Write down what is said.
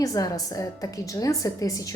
Зараз такі джинси.